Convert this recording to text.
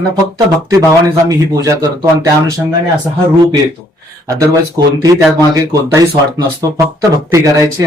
फक्त भक्तिभावानेच आम्ही ही पूजा करतो आणि त्या अनुषंगाने असा हा रूप येतो. अदरवाईज कोणतीही त्यामागे कोणताही स्वार्थ नसतो, फक्त भक्ती करायची.